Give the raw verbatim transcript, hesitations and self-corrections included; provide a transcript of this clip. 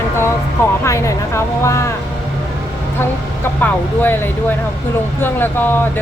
ก็ขออภัยหน่อยนะคะ เพราะว่าทั้งกระเป๋าด้วยอะไรด้วยนะคะคือลงเครื่องแล้วก็เดิน